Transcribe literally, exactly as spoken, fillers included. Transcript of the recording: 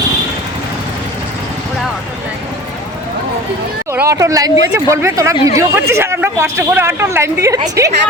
ওরা অটোর লাইন দিয়েছে, বলবে তোরা ভিডিও করছিস আর আমরা কষ্ট করে অটোর লাইন দিয়েছি।